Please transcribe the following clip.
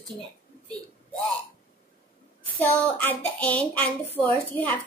So at the end and the first you have